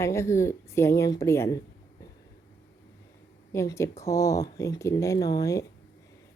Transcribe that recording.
ก็คือเสียงยังเปลี่ยน ยังเจ็บคอ ยังกินได้น้อย